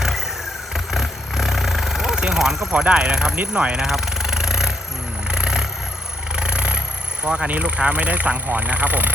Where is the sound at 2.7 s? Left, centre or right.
Right.